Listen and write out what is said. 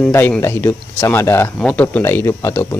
Benda yang tidak hidup, sama ada motor tu tidak hidup ataupun.